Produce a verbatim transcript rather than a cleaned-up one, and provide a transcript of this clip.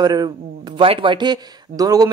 White white है, दोनों को।